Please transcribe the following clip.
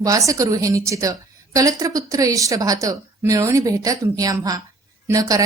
वास करू हे निश्चित. कलत्रपुत्र इष्ट भात मिळवून भेटा तुम्ही आम्हा. न करा.